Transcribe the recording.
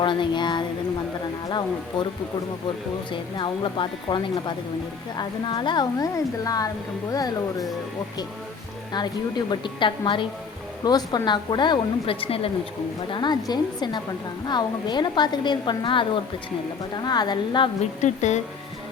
குழந்தைங்க அது இதுன்னு வந்துடுறனால அவங்க பொறுப்பு, குடும்ப பொறுப்பும் சேர்ந்து அவங்கள பார்த்து குழந்தைங்கள பார்த்துக்க வேண்டியிருக்கு. அதனால அவங்க இதெல்லாம் ஆரம்பிக்கும் போது அதில் ஒரு ஓகே, நாளைக்கு யூடியூப்பை டிக்டாக் மாதிரி க்ளோஸ் பண்ணால் கூட ஒன்றும் பிரச்சனை இல்லைன்னு வச்சுக்கோங்க. பட் ஆனால் ஜென்ட்ஸ் என்ன பண்ணுறாங்கன்னா, அவங்க வேலை பார்த்துக்கிட்டே இது பண்ணால் அது ஒரு பிரச்சனை இல்லை. பட் ஆனால் அதெல்லாம் விட்டுட்டு.